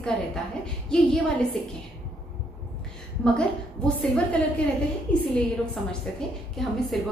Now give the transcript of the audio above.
रहता है, ये वाले सिक्के हैं, मगर वो सिल्वर कलर के रहते हैं, इसीलिए ये लोग समझते थे कि हमें सिल्वर।